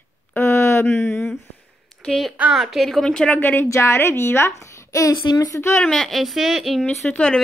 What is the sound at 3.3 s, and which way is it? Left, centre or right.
Speech, left.